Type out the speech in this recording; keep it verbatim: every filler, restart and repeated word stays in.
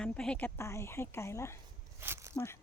ารไปให้กระต่ายให้ไก่ละ มา